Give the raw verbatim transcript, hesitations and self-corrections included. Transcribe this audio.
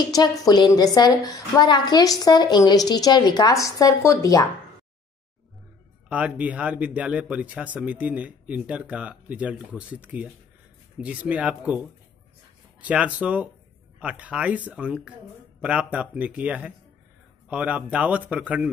शिक्षक फुलेंद्र सर व Rakesh sir, English teacher Vikas sir को दिया। आज बिहार विद्यालय परीक्षा समिति ने इंटर का रिजल्ट घोषित किया, जिसमें आपको चार सौ अट्ठाईस अंक प्राप्त आपने किया है और आप दावत प्रखंड।